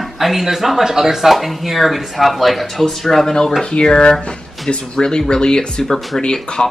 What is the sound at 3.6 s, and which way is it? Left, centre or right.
Speech, left.